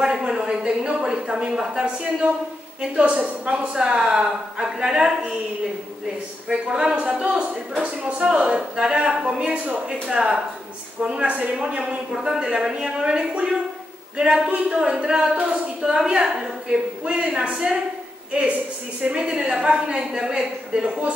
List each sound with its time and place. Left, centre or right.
0.0 s a woman's voice: centre
9.4 s a woman's voice: right
12.1 s a woman's voice: centre
18.9 s a woman's voice: right